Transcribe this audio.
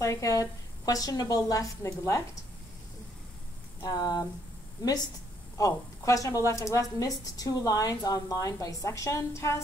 Like it. Questionable left neglect. Questionable left neglect, missed two lines on line bisection test.